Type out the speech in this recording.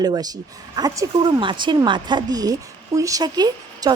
ভালোবাসি। আজকে করবো মাছের মাথা দিয়ে পুঁই শাকের।